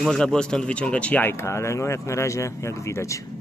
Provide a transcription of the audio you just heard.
I można było stąd wyciągać jajka, ale no jak na razie, jak widać.